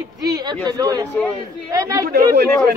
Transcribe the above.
ID as a lawyer. And I give it to